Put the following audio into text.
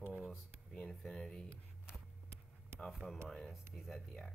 Equals V infinity alpha minus dz dx.